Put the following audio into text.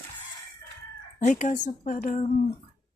Ay, kaso parang